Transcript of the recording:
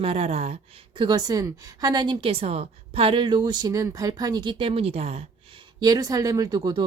말아라. 그것은 하나님께서 발을 놓으시는 발판이기 때문이다. 예루살렘을 두고도.